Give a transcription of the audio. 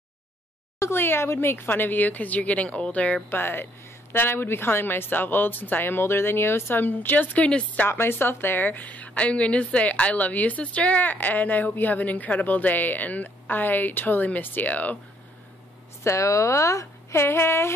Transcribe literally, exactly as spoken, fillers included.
I would make fun of you because you're getting older, but then I would be calling myself old since I am older than you, so I'm just going to stop myself there. I'm going to say I love you, sister, and I hope you have an incredible day, and I totally miss you. So, hey, hey,